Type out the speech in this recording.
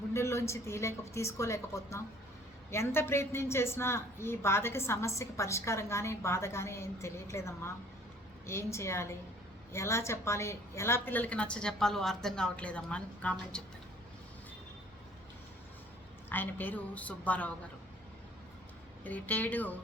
గుండెల్లోంచి తీసుకోలేకపోతున్నాం. ఎంత ప్రయత్నం చేసినా ఈ బాధకి, సమస్యకి పరిష్కారం కానీ బాధ కానీ ఏం తెలియట్లేదమ్మా. ఏం చేయాలి, ఎలా చెప్పాలి, ఎలా పిల్లలకి నచ్చ చెప్పాలో అర్థం కావట్లేదమ్మా అని కామెంట్ చెప్పారు. ఆయన పేరు సుబ్బారావు గారు, రిటైర్డ్.